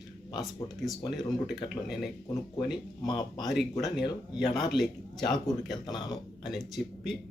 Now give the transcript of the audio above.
Passport తీసుకొని 2 టికెట్లు నేనే కొనుక్కొని మా భార్యకి కూడా నేను ఎడార్లేకి జాకూరుకి వెళ్తున్నాను అని చెప్పి.